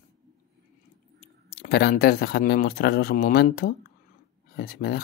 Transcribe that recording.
Pero antes dejadme mostraros un momento, a ver si me deja.